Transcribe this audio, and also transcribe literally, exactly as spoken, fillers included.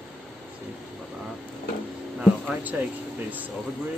See, like that. Now I take this overgrill.